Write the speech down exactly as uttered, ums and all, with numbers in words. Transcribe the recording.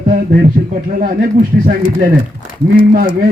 आता धैर्यशील पाटलाला अनेक गोष्टी सांगितलेल्या आहेत. मी मागे.